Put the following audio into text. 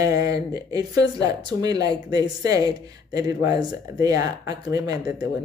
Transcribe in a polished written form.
And it feels like to me like they said that it was their agreement that they were.